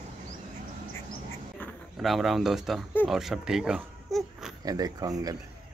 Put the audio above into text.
राम राम दोस्तों, और सब ठीक हो? ये देखो अंगद।